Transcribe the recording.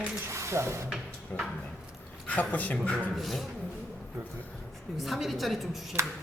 쉽지 않아요. 그렇네. 샤프심 느낌이네. 여기 3mm짜리 좀 주셔야 돼요.